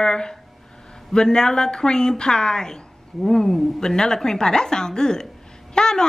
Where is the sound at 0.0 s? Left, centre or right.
Centre.